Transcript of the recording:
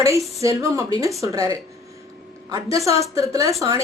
செல்வம் அப்படின்னு சொல்றாரு. அர்த்த சாஸ்திரத்துல.